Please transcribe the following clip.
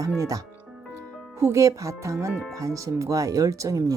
합니다. 후기의 바탕은 관심과 열정입니다.